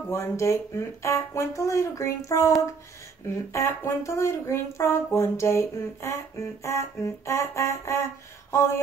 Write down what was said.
One day, mm, ah, went the little green frog. Mm, ah, went the little green frog one day, mm, ah, mm, ah, mm, ah, ah, ah. All the